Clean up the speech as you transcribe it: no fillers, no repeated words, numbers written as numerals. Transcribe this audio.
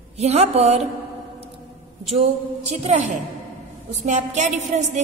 यहाँ पर जो चित्र है उसमें आप क्या डिफरेंस देख